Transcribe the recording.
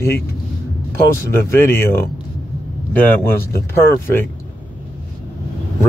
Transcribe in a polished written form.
He posted a video that was the perfect.